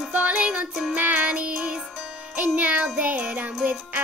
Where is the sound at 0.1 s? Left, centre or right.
Right.